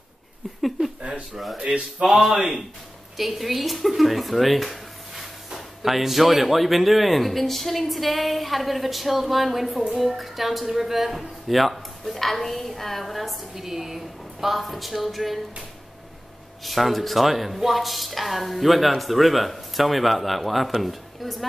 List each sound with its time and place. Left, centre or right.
1.3 s speech: centre
1.6 s speech: centre
16.6 s speech: centre